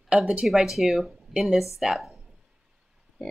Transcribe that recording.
of the 2x2 in this step.